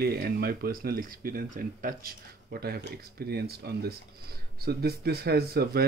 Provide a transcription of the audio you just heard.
And my personal experience and touch what I have experienced on this. So this has a